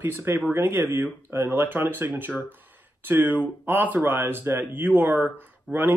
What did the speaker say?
Piece of paper we're going to give you, an electronic signature, to authorize that you are running.